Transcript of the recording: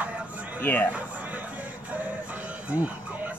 Yeah. Ooh.